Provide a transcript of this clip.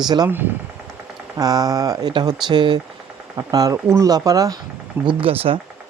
ছিলাম। এটা হচ্ছে আপনার উল্লাপাড়া বুধগাছা।